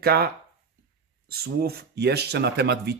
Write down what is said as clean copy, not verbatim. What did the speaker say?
Kilka słów jeszcze na temat